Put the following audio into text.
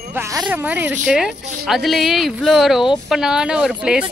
வேற மாதிரி இருக்கு. அதுலேயே இவ்வளோ ஒரு ஓப்பனான ஒரு பிளேஸ்.